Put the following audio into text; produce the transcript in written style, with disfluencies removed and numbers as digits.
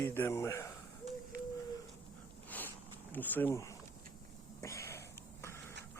Йдемо ми. Усім.